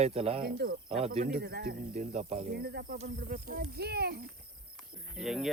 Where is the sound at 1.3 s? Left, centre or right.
Right.